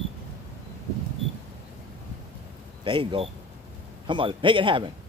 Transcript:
There you go. Come on, make it happen.